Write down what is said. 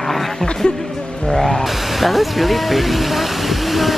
That looks really pretty.